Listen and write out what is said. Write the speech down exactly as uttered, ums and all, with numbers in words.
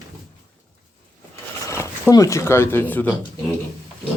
А ну тікайте отсюда.